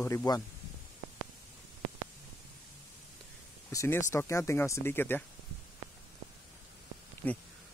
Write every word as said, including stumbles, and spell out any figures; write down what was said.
Ribuan. Di sini stoknya tinggal sedikit ya. Nih.